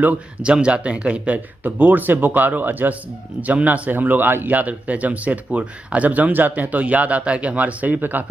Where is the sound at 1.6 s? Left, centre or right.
Right.